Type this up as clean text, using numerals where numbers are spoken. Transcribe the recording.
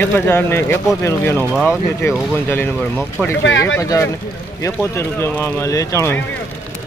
1071 રૂપિયાનો ભાવ થયો છે. 39 નંબર મગફળી છે, 1071 રૂપિયામાં આમાં વેચાણ.